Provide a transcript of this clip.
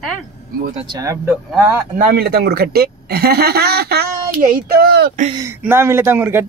है? बहुत अच्छा है। अब ना मिले तो अंगूर खट्टे। यही तो, ना मिले तो अंगूर खट्टे।